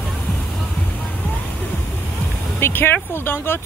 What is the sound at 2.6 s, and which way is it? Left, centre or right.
Speech, left.